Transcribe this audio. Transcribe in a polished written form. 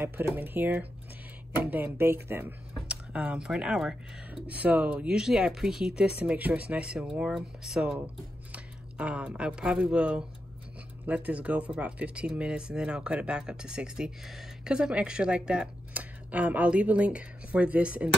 I put them in here and then bake them for an hour. So usually I preheat this to make sure it's nice and warm. So I probably will let this go for about 15 minutes and then I'll cut it back up to 60 because I'm extra like that. I'll leave a link for this in.